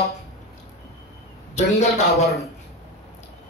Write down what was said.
जंगल का वर्ण।